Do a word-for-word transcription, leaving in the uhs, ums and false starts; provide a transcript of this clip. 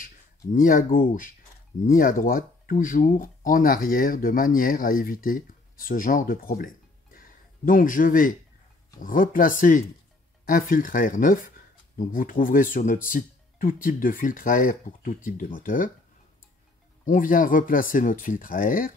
Ni à gauche ni à droite, toujours en arrière, de manière à éviter ce genre de problème. Donc je vais replacer un filtre à air neuf. Donc vous trouverez sur notre site tout type de filtre à air pour tout type de moteur. On vient replacer notre filtre à air.